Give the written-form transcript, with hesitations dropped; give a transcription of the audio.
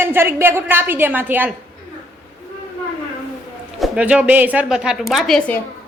જરીક બે ઘૂંટડા આપી દે માંથી હાલ. તો જો બે શરબત હાટું બાંધે છે.